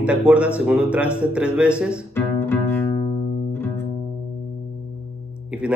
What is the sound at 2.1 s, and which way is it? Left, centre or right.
Music, centre.